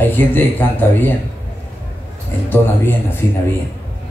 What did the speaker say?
Hay gente que canta bien, entona bien, afina bien.